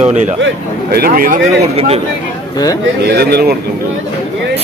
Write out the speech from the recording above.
അതിന് മീനെന്തെങ്കിലും കൊടുക്കേണ്ടി വരും. മീനെന്തെങ്കിലും കൊടുക്കേണ്ടി വരും.